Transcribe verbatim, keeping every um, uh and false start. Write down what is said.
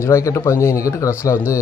ரூபாய் கேட்டு பதினஞ்சு கேட்டு கடைசியில் வந்து.